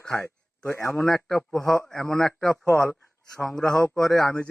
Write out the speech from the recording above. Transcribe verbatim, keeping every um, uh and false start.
খায়। তো এমন একটা এমন একটা ফল সংগ্রহ করে আমি।